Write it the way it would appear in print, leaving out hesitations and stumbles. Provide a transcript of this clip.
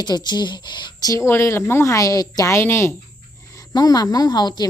Chỉ ua li là Hmoob hais caiv ne. Hmoob mas Hmoob haus ces.